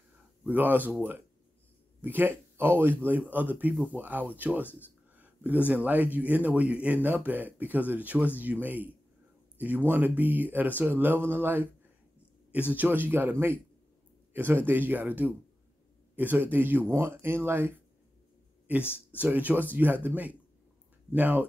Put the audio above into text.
Regardless of what. We can't always blame other people for our choices, because in life you end up where you end up at because of the choices you made. If you want to be at a certain level in life, it's a choice you got to make. It's certain things you got to do. It's certain things you want in life. It's certain choices you have to make. Now,